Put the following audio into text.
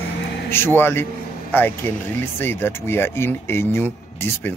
Surely I can really say that we are in a new dispensation.